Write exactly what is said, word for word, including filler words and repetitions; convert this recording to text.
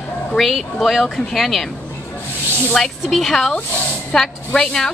Great loyal companion. He likes to be held. In fact, right now